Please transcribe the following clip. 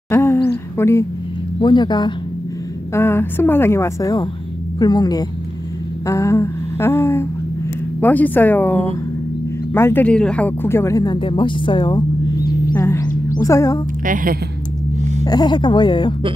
아, 우리 모녀가 승마장에 왔어요. 불목리. 멋있어요. 말들이를 하고 구경을 했는데 멋있어요. 아, 웃어요. 에헤가 뭐예요?